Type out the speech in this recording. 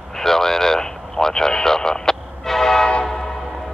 7 S, 1 Charlie Alpha.